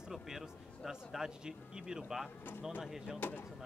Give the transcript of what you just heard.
Tropeiros da cidade de Ibirubá, nona região tradicional.